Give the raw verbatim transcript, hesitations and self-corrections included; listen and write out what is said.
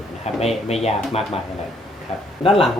นะครับไม่ไม่ยากมากมายอะไรครับด้านหลัง